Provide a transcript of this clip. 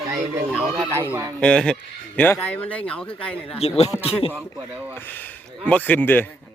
ไก่เป็นเหงาคือไก่นี่ เออเนี่ย ไก่มันได้เหงาคือไก่นี่ล่ะ กิน บ่ขึ้นเด้